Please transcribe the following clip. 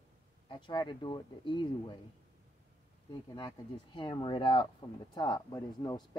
I tried to do it the easy way, thinking I could just hammer it out from the top, but there's no space.